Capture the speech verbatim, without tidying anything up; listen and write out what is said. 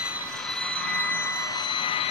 (no speech)